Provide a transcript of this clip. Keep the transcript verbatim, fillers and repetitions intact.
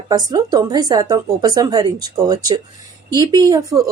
కార్పస్లో తొంభై శాతం ఉపసంహరించుకోవచ్చు. ఈపీఎఫ్.